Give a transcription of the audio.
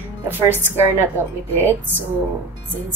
The first square knot that we did. So since